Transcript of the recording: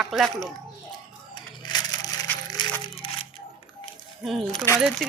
লাখ লাখ লোক। তোমাদের।